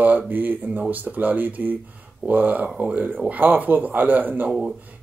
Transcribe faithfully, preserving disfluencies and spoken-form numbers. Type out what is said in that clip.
بأنه استقلاليتي وأحافظ على أنه.